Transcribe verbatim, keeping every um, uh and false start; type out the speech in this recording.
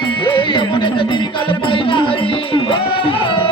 हे यमुनेच्या तीरी काल पाहिला हरी.